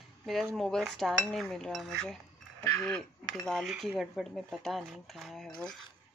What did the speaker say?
मेरा mobile stand नहीं मिल रहा मुझे। अब ये दिवाली की गड़बड़ में पता नहीं कहाँ है वो।